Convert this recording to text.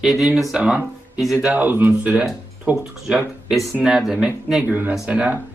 Yediğimiz zaman bizi daha uzun süre tok tutacak besinler demek. Ne gibi mesela?